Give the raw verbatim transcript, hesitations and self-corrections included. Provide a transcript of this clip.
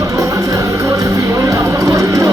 เพราะว่าเธอโคตรจะเฟี้ยวเราก็โคตรจะโก้